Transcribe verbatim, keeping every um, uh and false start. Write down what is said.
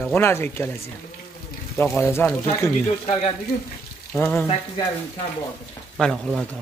G'unachi ikkalasi ham. Xudo xohlasa, ana bir kunga. Video chiqargandik-ku. Ha. Sakkiz yarim kam bordi. Mana, hurmatli.